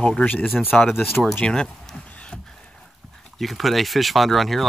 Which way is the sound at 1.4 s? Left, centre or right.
Centre.